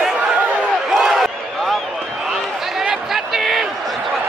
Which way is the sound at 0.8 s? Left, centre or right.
Centre.